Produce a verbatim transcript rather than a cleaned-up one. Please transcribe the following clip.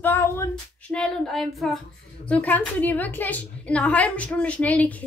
Bauen, schnell und einfach. So kannst du dir wirklich in einer halben Stunde schnell eine Kiste.